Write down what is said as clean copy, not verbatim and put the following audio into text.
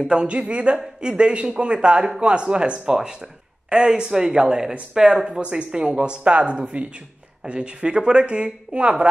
Então divida e deixe um comentário com a sua resposta. É isso aí, galera. Espero que vocês tenham gostado do vídeo. A gente fica por aqui. Um abraço.